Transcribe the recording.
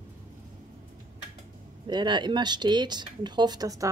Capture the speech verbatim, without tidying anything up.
Wer da immer steht und hofft, dass da